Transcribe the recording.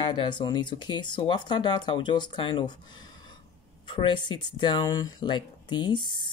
Gathers on it. Okay, so after that, I'll just kind of press it down like this.